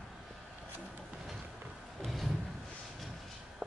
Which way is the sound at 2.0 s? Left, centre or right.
Centre.